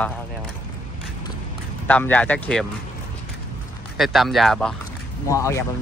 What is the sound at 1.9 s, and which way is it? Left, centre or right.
Speech, centre.